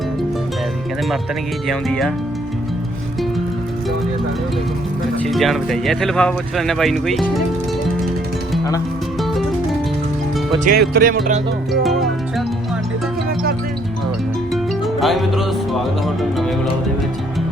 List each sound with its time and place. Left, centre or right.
1.6 s speech: centre
5.2 s speech: centre
10.7 s music: right
11.7 s speech: centre
15.0 s speech: centre